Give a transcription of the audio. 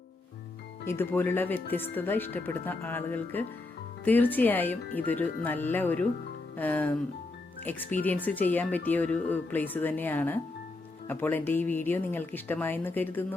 ഇതുപോലുള്ള വ്യത്യസ്തത ഇഷ്ടപ്പെടുന്ന ആളുകൾക്ക് തീർച്ചയായും ഇതൊരു നല്ല ഒരു എക്സ്പീരിയൻസ് ചെയ്യാൻ പറ്റിയ ഒരു പ്ലേസ് തന്നെയാണ്. അപ്പോൾ എന്റെ ഈ വീഡിയോ നിങ്ങൾക്ക് ഇഷ്ടമായെന്ന് കരുതുന്നു.